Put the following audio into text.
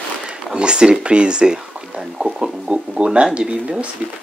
Ni surprise. Dani, koko ubwo nanjye bimbeho surprise.